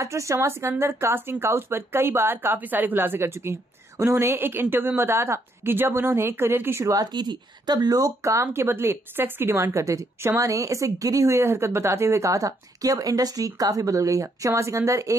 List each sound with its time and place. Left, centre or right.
0.0 s a woman's voice: right
6.9 s speech: right
8.2 s a woman's voice: right